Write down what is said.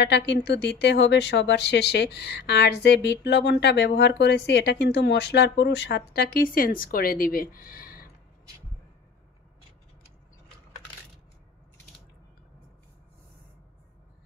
কিন্তু দিতে হবে সবার শেষে। আর যে বিট লবণটা ব্যবহার করেছি এটা কিন্তু মশলার পুরো স্বাদটাকেই চেঞ্জ করে দিবে।